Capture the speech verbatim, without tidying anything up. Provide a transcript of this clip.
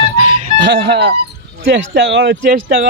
চেষ্টা করো, চেষ্টা করো।